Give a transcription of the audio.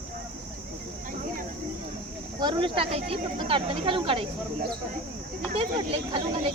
वरूनच टाकायची, फक्त काढताना खालून काढायची. मी तेच म्हटले, खालून घालायची.